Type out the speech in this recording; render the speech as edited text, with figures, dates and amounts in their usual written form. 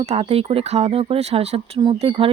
তাড়াতাড়ি করে খাওয়া দাওয়া করে 7:30টার মধ্যে ঘরে।